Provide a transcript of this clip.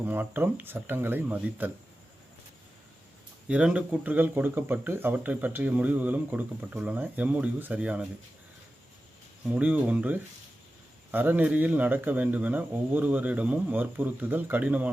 மாற்றம், சட்டங்களை மதித்தல். இரண்டு கூற்றுகள் கொடுக்கப்பட்டு அவற்றை பற்றிய முடிவுகளும் கொடுக்கப்பட்டுள்ளன. எம்முடிவு சரியானது? முடிவு 1. அறநெறியில் நடக்க வேண்டுமென ஒவ்வொருவரிடமும் வற்புறுத்துதல் கடினமான.